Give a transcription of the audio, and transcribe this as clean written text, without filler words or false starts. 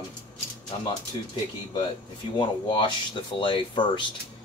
I'm not too picky, but if you want to wash the fillet first,